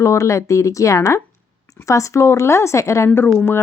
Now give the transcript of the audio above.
ഫ്ലോറിൽ എത്തിയിരിക്കുകയാണ്. ഫസ്റ്റ് ഫ്ലോറിൽ രണ്ട് റൂമുകൾ.